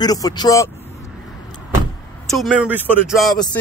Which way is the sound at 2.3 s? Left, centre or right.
Centre.